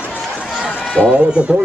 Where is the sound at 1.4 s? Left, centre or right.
Right.